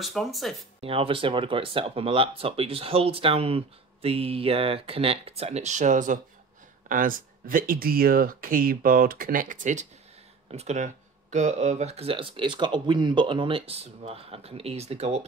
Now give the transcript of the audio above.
Responsive. Yeah, obviously I've already got it set up on my laptop, but it just holds down the connect and it shows up as the Idio keyboard connected. I'm just going to go over because it's got a win button on it, so I can easily go up.